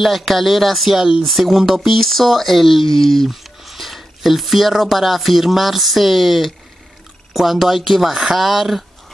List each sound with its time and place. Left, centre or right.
0.0 s speech: centre